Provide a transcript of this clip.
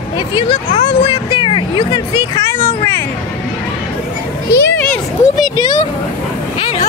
If you look all the way up there, you can see Kylo Ren. Here is Scooby-Doo and